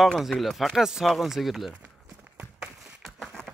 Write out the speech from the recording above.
Sog'in sigirlar, faqat sog'in sigirlar.